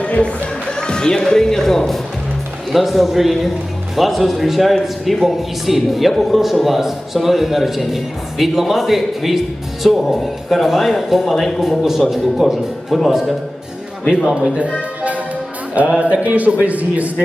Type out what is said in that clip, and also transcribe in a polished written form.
Як прийнято у нас на Україні, вас зустрічають з хлібом і сіллю. Я попрошу вас, шановні наречені, відламати від цього каравая по маленькому кусочку. Кожен, будь ласка, відламуйте. Такий, щоб з'їсти.